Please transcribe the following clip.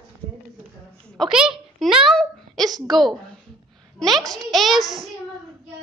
Okay, now is go. Next is.